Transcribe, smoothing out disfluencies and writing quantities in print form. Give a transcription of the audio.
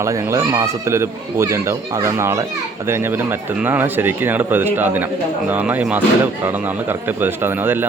നാളെ ഞങ്ങൾ മാസത്തിലൊരു പൂജ ഉണ്ടാവും, അതാണ് നാളെ. അത് കഴിഞ്ഞാൽ പിന്നെ മറ്റന്നാണ് ശരിക്കും ഞങ്ങളുടെ പ്രതിഷ്ഠാദിനം. അതാണ് ഈ മാസത്തിലെ ഉത്രാടം നാളിൽ കറക്റ്റ് പ്രതിഷ്ഠാദിനം. അതെല്ലാം.